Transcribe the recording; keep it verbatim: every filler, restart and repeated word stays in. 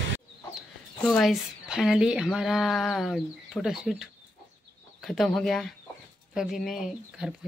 तो guys, finally हमारा photoshoot ख़त्म हो गया. तो अभी मैं घर.